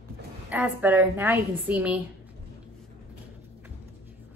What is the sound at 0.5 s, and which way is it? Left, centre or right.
A woman's voice, centre.